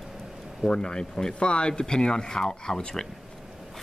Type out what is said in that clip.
or 9.5, depending on how it's written.